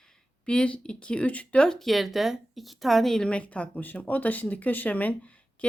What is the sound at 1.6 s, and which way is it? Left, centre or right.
Speech, centre.